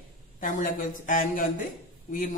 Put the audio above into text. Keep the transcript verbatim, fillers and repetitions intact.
தமிழ இங்க வந்து உயிர்.